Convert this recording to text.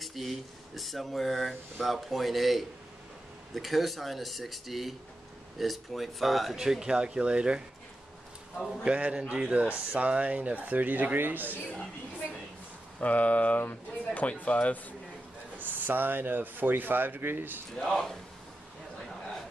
60 is somewhere about 0.8. The cosine of 60 is 0.5. With the trig calculator. Go ahead and do the sine of 30 degrees. 0.5. Sine of 45 degrees.